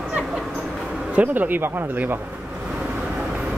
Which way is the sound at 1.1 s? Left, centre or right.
Right.